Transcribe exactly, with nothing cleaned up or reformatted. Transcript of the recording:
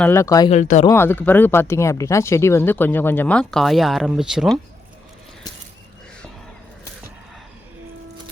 நல்லா காய்கள் தரும். அதுக்கு பிறகு பார்த்திங்க அப்படின்னா செடி வந்து கொஞ்சம் கொஞ்சமாக காய ஆரம்பிச்சிரும்.